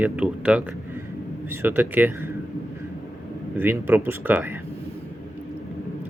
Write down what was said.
Тут, так? Все-таки він пропускає.